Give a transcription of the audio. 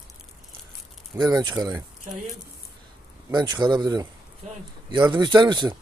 Ver ben çıkarayım. Çayı. Ben çıkarabilirim. Çay. Yardım ister misin?